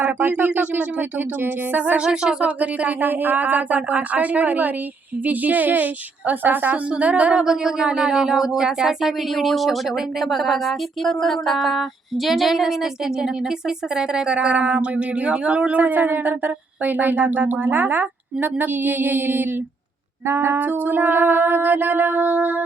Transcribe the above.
पाटील टॉकीजमध्ये तुमचे सहर्ष स्वागत करीत आहे. आज आपण आषाढी वारी विशेष असा सुंदर अभंग घेऊन आलेलो आहोत. त्यासाठी व्हिडिओ शेवटपर्यंत बघा, स्किप करू नका. जे नवीन असतील त्यांनी नक्की सबस्क्राईब करा, म्हणजे व्हिडिओ अपलोड झाल्यानंतर पहिल्यांदा तुम्हाला नक्की येईल. नाचू लागला.